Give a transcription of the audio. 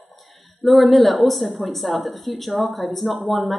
Laura Miller also points out that the future archive is not one